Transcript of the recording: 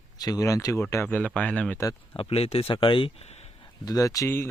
असे गुरांचे गोठे आपल्याला पाहायला मिळतात. आपल्या इथे सकाळी दुधाची.